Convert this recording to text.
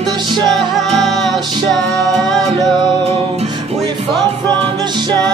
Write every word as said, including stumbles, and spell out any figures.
The shallow, we far from the shallow.